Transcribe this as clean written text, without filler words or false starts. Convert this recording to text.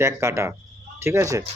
Tag কাটা, ঠিক আছে।